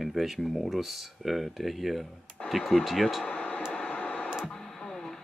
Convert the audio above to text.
In welchem Modus der hier dekodiert.